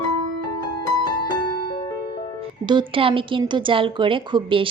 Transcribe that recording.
দুধটা আমি কিন্তু জাল করে খুব বেশি।